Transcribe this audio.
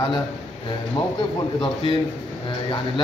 على الموقف، والإدارتين يعني.